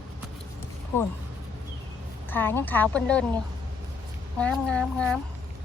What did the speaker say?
พู้น ขายังขาวเปิ้นเลิ่นอยู่ งามงามงาม